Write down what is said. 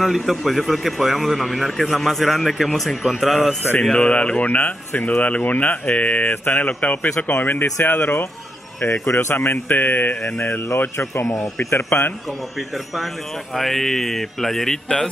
Lito, pues yo creo que podríamos denominar que es la más grande que hemos encontrado hasta el día de hoy. Sin duda alguna, sin duda alguna. Está en el octavo piso, como bien dice Adro. Curiosamente en el 8 como Peter Pan. Como Peter Pan, exacto. Hay playeritas.